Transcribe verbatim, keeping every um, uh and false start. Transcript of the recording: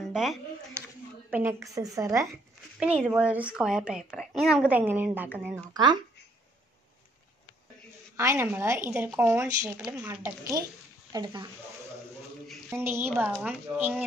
ഉണ്ട്, പിന്നെ സിസറ്, പിന്നെ ഇതുപോലൊരു സ്ക്വയർ പേപ്പർ. ഇനി നമുക്കിത് എങ്ങനെ ഉണ്ടാക്കുന്നതെന്ന് നോക്കാം. ആദ്യം നമ്മൾ ഇതൊരു കോൺ ഷേപ്പിൽ മടക്കി എടുക്കണം. അതിന്റെ ഈ ഭാഗം ഇങ്ങനെ.